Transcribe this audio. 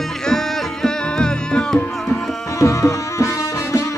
(no speech)